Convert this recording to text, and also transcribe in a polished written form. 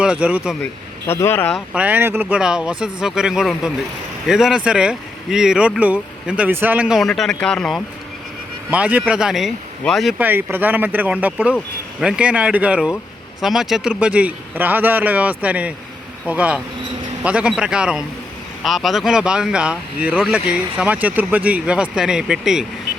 కూడా జరుగుతుంది. తద్వారా ప్రయాణికులకు కూడా వసతి సౌకర్యం కూడా ఉంటుంది. ఏదైనా సరే ఈ రోడ్లు ఇంత విశాలంగా ఉండటానికి కారణం మాజీ ప్రధాని వాజ్పేయి ప్రధానమంత్రిగా ఉన్నప్పుడు వెంకయ్య నాయుడు గారు సమచతుర్భుజి రహదారుల వ్యవస్థ అని ఒక పథకం ప్రకారం ఆ పథకంలో భాగంగా ఈ రోడ్లకి సమచతుర్భుజి వ్యవస్థ అని పెట్టి.